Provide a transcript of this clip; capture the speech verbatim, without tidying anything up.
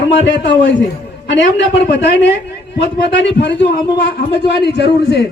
ઘરમાં રહેતા હોય છે અને એમને પણ બધાને પોતપોતાની ફરજો સમજવાની જરૂર છે.